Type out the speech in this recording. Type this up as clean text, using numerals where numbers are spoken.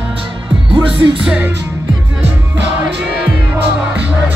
Burası yüksek.